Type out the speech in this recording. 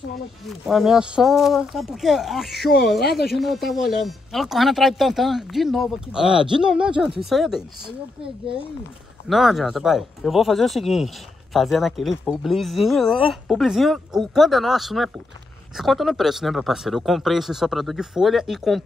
Sola aqui. A minha sola. Sabe por quê? Achou lá da janela, eu tava olhando. Ela correndo atrás de Tantã de novo aqui dentro. Ah, de novo, não adianta. Isso aí é deles. Aí eu peguei. Não adianta, pai. Eu vou fazer o seguinte. Fazendo aquele publizinho, né? Publizinho, o quando é nosso, não é puto. Desconto no preço, né, meu parceiro? Eu comprei esse soprador de folha e comprei.